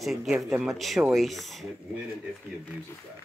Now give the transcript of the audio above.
To give them a choice. When and if he abuses that.